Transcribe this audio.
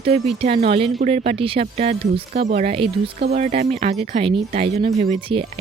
পিঠা, নলেন গুড়ের পাটিসাপটা, ধুসকা বড়া। এই ধুসকা বড়াটা আমি আগে খাইনি, তাই জন্য ভেবেছি